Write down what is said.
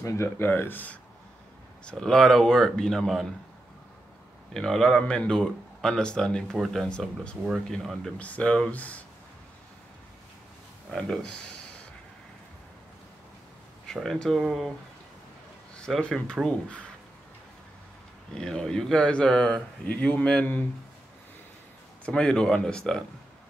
Guys, it's a lot of work being a man. You know, a lot of men don't understand the importance of just working on themselves and just trying to self-improve. You know, you guys are, you men, some of you don't understand.